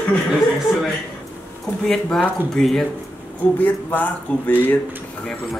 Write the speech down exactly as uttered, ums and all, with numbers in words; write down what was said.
Kubit ba, kubit. Kubit ba, kubit. Kami pun.